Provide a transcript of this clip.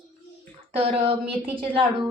तर मेथीचे लाडू.